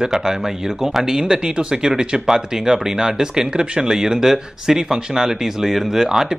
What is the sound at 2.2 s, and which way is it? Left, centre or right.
Speech, centre.